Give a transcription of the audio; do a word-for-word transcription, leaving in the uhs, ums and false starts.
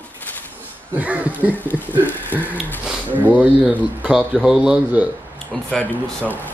Boy, you done coughed your whole lungs up. I'm fabulous, so.